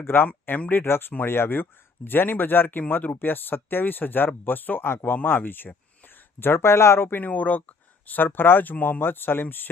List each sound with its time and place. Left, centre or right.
0.0 s speech: left
7.2 s speech: left